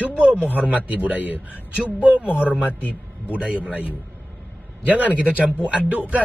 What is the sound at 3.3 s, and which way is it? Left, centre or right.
Speech, right.